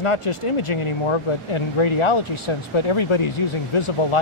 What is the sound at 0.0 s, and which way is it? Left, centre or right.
Speech, left.